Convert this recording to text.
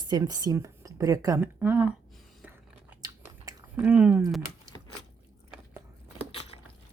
З цим всім, з буряками. А.